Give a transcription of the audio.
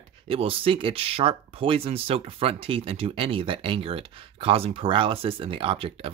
It will sink its sharp, poison-soaked front teeth into any that anger it, causing paralysis in the object of